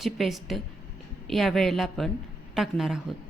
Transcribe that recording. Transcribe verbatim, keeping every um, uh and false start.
Paste या वेळेला आपण टाकणार आहोत.